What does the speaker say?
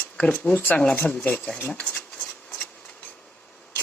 खरपूस चांगला भाजू द्यायचा ह्याला.